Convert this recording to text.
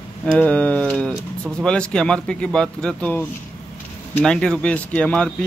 सबसे पहले इसकी MRP की बात करें तो 90 रुपये इसकी MRP।